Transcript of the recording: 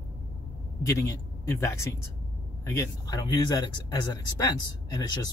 getting it in vaccines. Again, I don't view that as an expense, and it's just